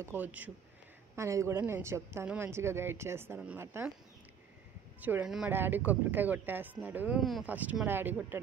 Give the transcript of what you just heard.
వాడుకోవచ్చు అనేది కూడా నేను చెప్తాను, మంచిగా గైడ్ చేస్తాను అనమాట. చూడండి, మా డాడీ కొబ్బరికాయ కొట్టేస్తున్నాడు. ఫస్ట్ మా డాడీ కొట్టాడు.